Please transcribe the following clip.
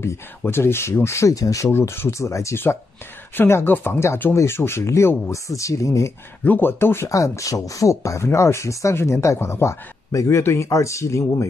比，我这里使用税前收入的数字来计算。圣地亚哥房价中位数是654700，如果都是按首付20%、30年贷款的话，每个月对应2705美。